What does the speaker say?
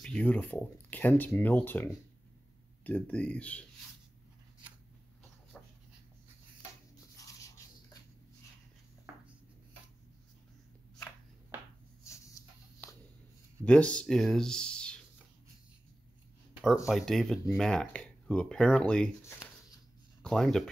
Beautiful. Kent Milton did these. This is art by David Mack, who apparently climbed a